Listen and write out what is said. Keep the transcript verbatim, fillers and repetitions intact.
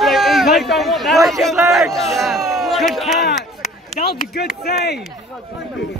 Right his legs! Good catch! That was a good save!